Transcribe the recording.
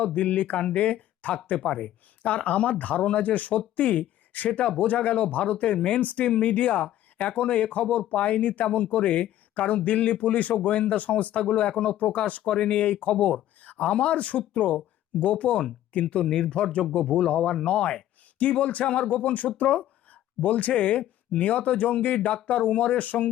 দিল্লি কাণ্ডে থাকতে পারে। আর আমার ধারণা যে সত্যি, সেটা বোঝা গেল ভারতের main stream media এখনো এ খবর পায়নি তেমন করে, কারণ দিল্লি পুলিশ ও গোয়েন্দা সংস্থাগুলো এখনো প্রকাশ করেনি এই খবর। আমার সূত্র গোপন কিন্তু নির্ভরযোগ্য, ভুল হওয়ার নয়। কি বলছে আমার গোপন সূত্র? বলছে নিহত জঙ্গি ডাক্তার উমরের সঙ্গে।